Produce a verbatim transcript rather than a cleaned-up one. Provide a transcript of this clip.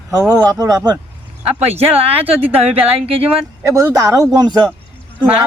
હવે વાપર વાપર. આ પૈસા લાયા છો તમે પેલા એમ કેજો મને. એ બધું તારું કોમ છે, તું. મારા.